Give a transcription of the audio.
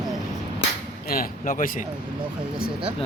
হ্যাঁ, লক হয়েছে। লক হয়ে গেছে এটা।